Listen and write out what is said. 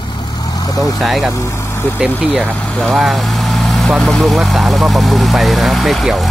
ก็ต้องใช้กันคือเต็มที่ครับแต่ว่า ตอนบำรุงรักษาแล้วก็บำรุงไปนะครับไม่เกี่ยว